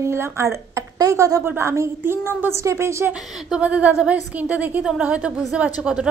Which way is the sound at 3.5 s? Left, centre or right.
Right.